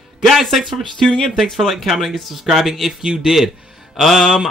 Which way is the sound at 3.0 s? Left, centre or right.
Centre.